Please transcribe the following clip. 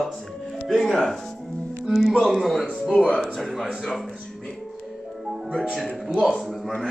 Being a well-known explorer such as myself, excuse me, Richard Blossom is my name.